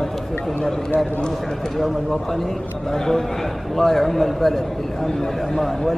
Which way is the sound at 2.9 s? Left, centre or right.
Centre.